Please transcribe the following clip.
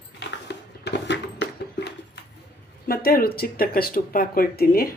ಮತ್ತು ರುಚಿಗೆ ತಕ್ಕಷ್ಟು ಉಪ್ಪು ಹಾಕ್ಕೊಳ್ತೀನಿ.